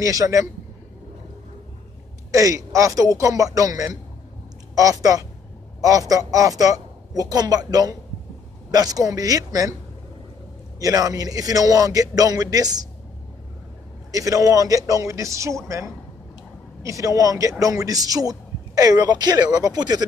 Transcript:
Nation them. Hey, after we come back down, man. After we come back down, that's gonna be it, man. You know what I mean? If you don't want to get down with this, if you don't want to get down with this truth, man. If you don't want to get down with this truth, hey, we're gonna kill it. We're gonna put you to